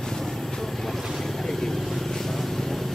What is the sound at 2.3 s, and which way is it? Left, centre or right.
Vehicle, centre.